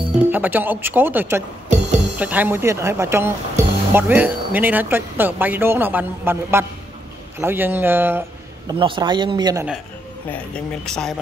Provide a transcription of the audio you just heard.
ហើយបើចង់អុកឆ្កោទៅចុចថែមមួយទៀតហើយបើចង់បត់វាមានន័យថាចុចទៅ3ដងនោះបានវាបាត់ឥឡូវយើងដំណោះស្រាយយើងមាននេះយើងមានខ្សែ។